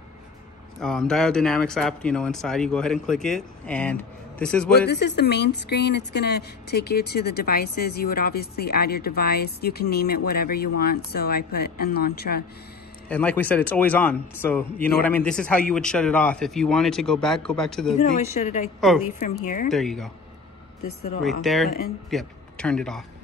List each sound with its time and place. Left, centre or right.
0.7 s speech: centre
4.7 s speech: left
13.1 s speech: centre
18.4 s speech: centre
18.8 s speech: centre
19.1 s speech: centre
19.7 s speech: centre
21.2 s speech: centre
21.6 s speech: left
22.1 s a man's voice: centre